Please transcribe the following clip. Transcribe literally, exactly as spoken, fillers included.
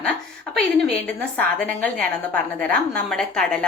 അപ്പൊ ഇതിന് വേണ്ടുന്ന സാധനങ്ങൾ ഞാനൊന്ന് പറഞ്ഞു തരാം. നമ്മുടെ കടല.